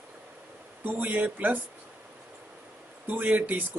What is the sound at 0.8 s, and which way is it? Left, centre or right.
Speech, right.